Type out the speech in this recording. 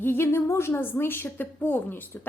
Її не можна знищити повністю.